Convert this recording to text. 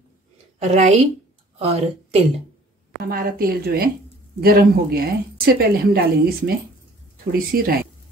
राई और तिल। हमारा तेल जो है गर्म हो गया है। इससे पहले हम डालेंगे इसमें थोड़ी सी राई।